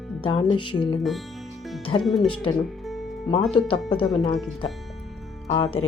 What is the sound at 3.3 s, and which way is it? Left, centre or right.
Speech, centre.